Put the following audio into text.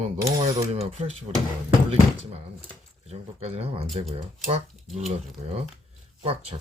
너무 많이 돌리면 flexible이 뭐 눌리겠지만 그 정도까지는 하면 안 되고요. 꽉 눌러주고요. 꽉 잡고.